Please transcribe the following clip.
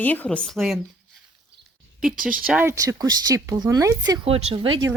Рослин. Підчищаючи кущі полуниці, хочу виділити.